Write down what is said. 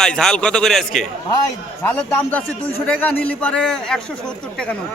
ভাই, ঝাল কত করে আজকে? ভাই, ঝালের দাম যাচ্ছে 200 টাকা, নিলে পারে 170 টাকা।